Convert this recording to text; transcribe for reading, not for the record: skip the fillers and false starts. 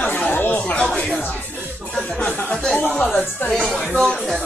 大原自体がもう NG。